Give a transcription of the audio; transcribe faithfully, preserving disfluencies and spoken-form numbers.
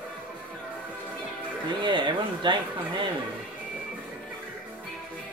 Yeah, everyone don't come home.